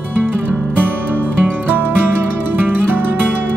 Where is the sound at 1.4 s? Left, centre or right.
Right.